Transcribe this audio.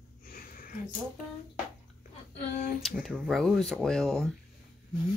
It's open. With rose oil.